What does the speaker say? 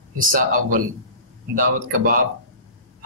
हिस्सा अव्वल, दावत कबाब।